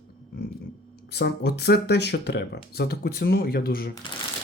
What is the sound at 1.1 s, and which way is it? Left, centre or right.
Speech, left.